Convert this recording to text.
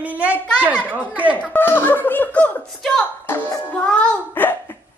Eliminated. Okay. Stop. Wow.